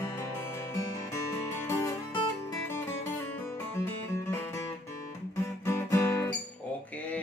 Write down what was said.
โอเค